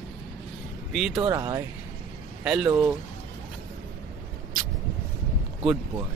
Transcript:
P तो रहा है। Hello, good boy.